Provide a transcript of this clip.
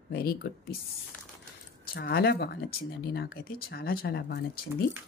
Very good piece, చాలా బాగా నచ్చిందండి నాకైతే, చాలా చాలా బాగా నచ్చింది.